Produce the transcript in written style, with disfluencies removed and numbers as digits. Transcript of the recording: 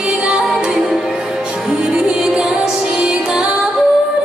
日々がしか。